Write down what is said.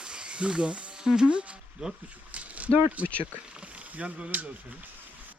Şurada 4,5. 4,5. Gel böyle de ölçelim.